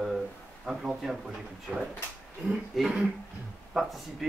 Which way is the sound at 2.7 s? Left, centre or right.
Centre.